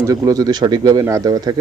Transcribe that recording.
সংযোগগুলো যদি সঠিকভাবে না দেওয়া থাকে।